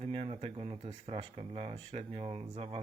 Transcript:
Wymiana tego, no to jest fraszka dla średnio zaawansowanego.